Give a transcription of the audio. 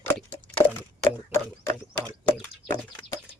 1 2 3 4 5 6 7 8.